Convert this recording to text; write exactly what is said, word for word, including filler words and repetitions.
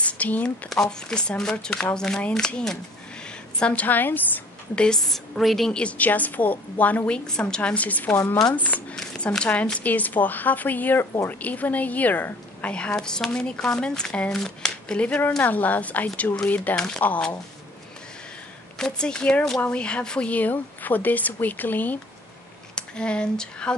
sixteenth of December two thousand nineteen. Sometimes this reading is just for one week, sometimes it's for months, sometimes it's for half a year or even a year. I have so many comments, and believe it or not, loves, I do read them all. Let's see here what we have for you for this weekly and how